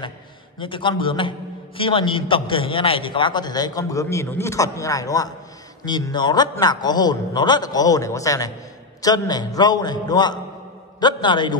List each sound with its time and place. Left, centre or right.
0.6 s a man's voice: centre